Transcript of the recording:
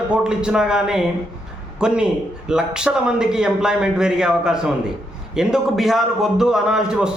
కోట్లు ఇచ్చినా కానీ కొన్ని లక్షల మందికి ఎంప్లాయ్మెంట్ పెరిగే అవకాశం ఉంది. ఎందుకు బీహార్కు వద్దు అనాల్సి వస్తుంది?